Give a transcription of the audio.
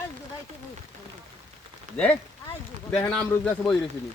যে দেখেন আমরুজ গাছে বই রেছিনি।